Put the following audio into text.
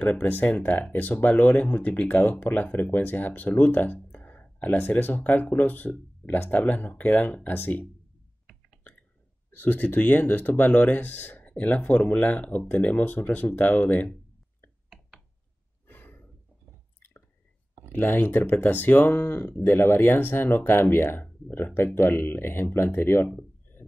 Representa esos valores multiplicados por las frecuencias absolutas. Al hacer esos cálculos, las tablas nos quedan así. Sustituyendo estos valores en la fórmula, obtenemos un resultado de... La interpretación de la varianza no cambia respecto al ejemplo anterior.